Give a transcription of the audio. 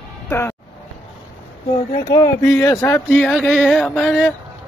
तो देखो अभी ये साहब जी आ गए हैं हमारे।